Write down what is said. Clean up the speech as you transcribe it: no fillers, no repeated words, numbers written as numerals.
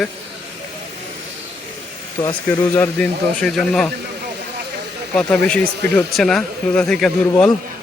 তো আজকে রোজার দিন, তো সেই জন্য কথা বেশি স্পিড হচ্ছে না, রোজা থেকে দুর্বল।